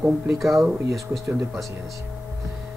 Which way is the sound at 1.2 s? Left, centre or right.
Right.